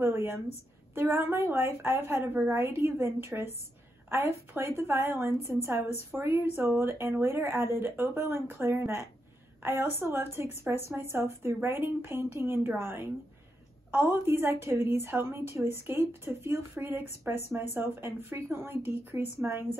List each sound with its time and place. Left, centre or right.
0.0 s a woman's voice: right